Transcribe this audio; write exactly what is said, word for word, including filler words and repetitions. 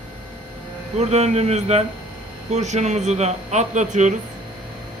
Kur döndüğümüzden kurşunumuzu da atlatıyoruz.